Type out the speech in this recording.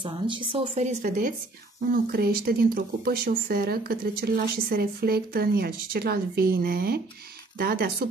Și să oferiți, vedeți? Unul crește dintr-o cupă și oferă către celălalt și se reflectă în el. Și celălalt vine, da, deasupra.